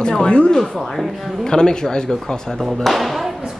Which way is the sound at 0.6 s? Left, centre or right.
Centre.